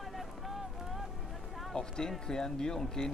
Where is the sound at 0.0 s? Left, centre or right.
Centre.